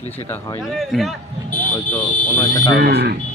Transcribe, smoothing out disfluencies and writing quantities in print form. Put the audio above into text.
সেটা হয়নি, হয়তো কোনো একটা কারণ আছে।